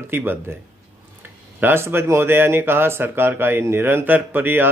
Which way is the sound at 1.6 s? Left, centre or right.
Right.